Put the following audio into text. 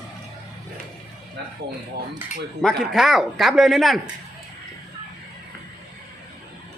นัดพงษ์พร้อมช่วยคู่ มากินข้าวกลับเลยนี่นั่น